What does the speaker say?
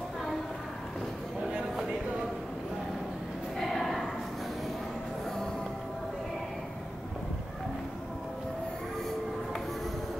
Meron pa dito.